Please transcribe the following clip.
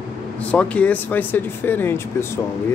Só que esse vai ser diferente, pessoal.